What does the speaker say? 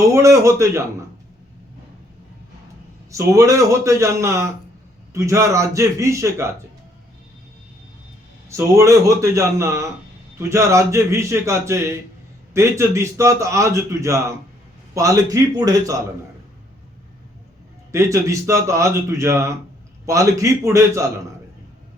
सोवळे होते ज्यांना, सोवळे होते ज्यांना तुझ्या राज्याभिषेकाचे, सोवळे होते ज्यांना तुझ्या राज्याभिषेकाचे, तेच दिसतात आज तुझ्या पालखी पुढे चालणारे, तेच दिसतात आज तुझ्या पालखी पुढे चालणारे.